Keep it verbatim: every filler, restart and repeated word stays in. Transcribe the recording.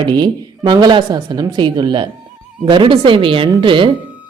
மங்களாசாசனம் செய்துள்ளார். கருட சேவை அன்று.